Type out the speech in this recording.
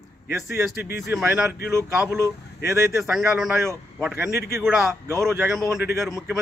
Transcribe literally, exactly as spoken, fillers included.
SC, ST, BC, మైనారిటీలు, కాపులు ఏదైతే సంఘాలు ఉన్నాయో వాటికన్నిటికీ కూడా గౌరవ జగన్మోహన్ రెడ్డి గారు ముఖ్యమంత్రి.